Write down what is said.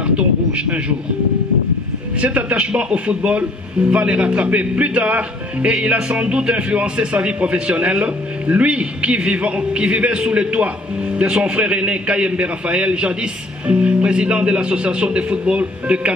Carton rouge un jour. Cet attachement au football va les rattraper plus tard et il a sans doute influencé sa vie professionnelle. Lui qui vivait sous le toit de son frère aîné Kayembe Raphaël, jadis président de l'association de football de Canada.